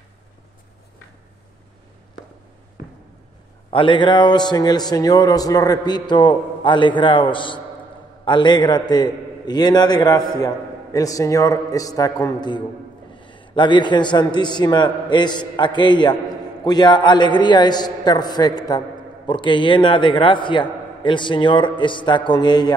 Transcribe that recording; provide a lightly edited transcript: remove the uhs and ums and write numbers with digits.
Alegraos en el Señor, os lo repito, alegraos. Alégrate, llena de gracia, el Señor está contigo. La Virgen Santísima es aquella cuya alegría es perfecta, porque llena de gracia, el Señor está con ella.